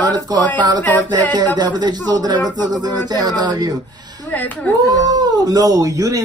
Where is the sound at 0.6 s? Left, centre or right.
Right.